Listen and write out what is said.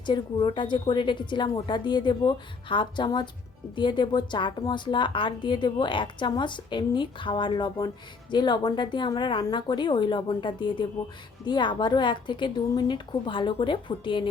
গুঁড়োটা যে করে রেখেছিলাম ওটা দিয়ে দেব, হাফ চামচ দিয়ে দেব চাট মশলা, আর দিয়ে দেব 1 চামচ এমনি খাওয়ার লবণ, যে লবণটা দিয়ে আমরা রান্না করি ওই লবণটা দিয়ে দেব। দিয়ে আবারও 1 থেকে 2 মিনিট খুব ভালো করে ফুটিয়ে নেব।